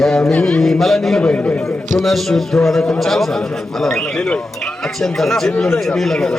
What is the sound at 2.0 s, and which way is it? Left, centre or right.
A man's voice, centre.